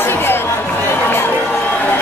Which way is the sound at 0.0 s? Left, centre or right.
Left.